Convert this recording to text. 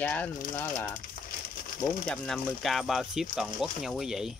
Giá nó là 450k bao ship toàn quốc nha quý vị.